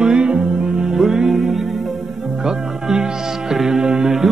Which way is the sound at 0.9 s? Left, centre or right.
Centre.